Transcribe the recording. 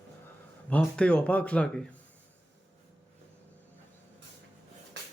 ভাবতেই অবাক লাগে।